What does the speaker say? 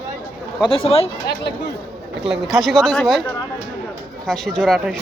কত হয়েছে ভাই? 1 লাখ 2। 1 লাখ 2। খাসি কত হয়েছে ভাই? খাসি জোড়া 28।